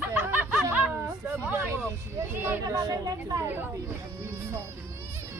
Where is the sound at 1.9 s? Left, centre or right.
Right.